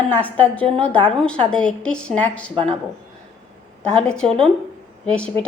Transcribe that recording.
নাস্তার জন্য দারুণ স্বাদের একটি স্ন্যাক্স বানাবো। তাহলে চলুন রেসিপিটা।